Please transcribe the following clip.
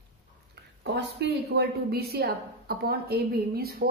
Cos P equal to BC upon AB means 4.